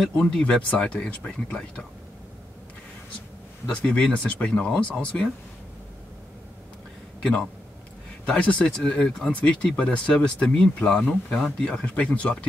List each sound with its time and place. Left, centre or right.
0.0 s speech: centre
3.7 s speech: centre
8.4 s speech: centre